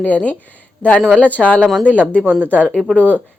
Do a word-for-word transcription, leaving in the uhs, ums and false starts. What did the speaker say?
అని. దానివల్ల చాలామంది లబ్ధి పొందుతారు. ఇప్పుడు.